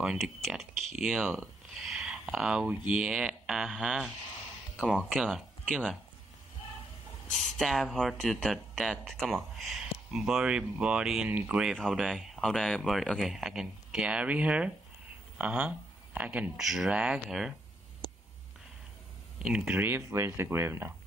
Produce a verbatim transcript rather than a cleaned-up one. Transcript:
Going to get killed. Oh yeah, uh-huh. Come on, kill her, kill her. Stab her to the death. Come on. Bury body in grave. How do I, how do I bury? Okay, I can carry her. Uh-huh. I can drag her. In grave. Where's the grave now?